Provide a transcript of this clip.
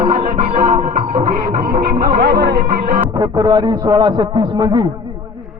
February 1630 मध्ये.